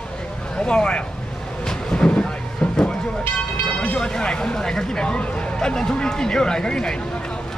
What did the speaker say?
500块哦。来，玩笑来，玩笑来，来，简单来，较紧来，简单处理紧了来，较紧来。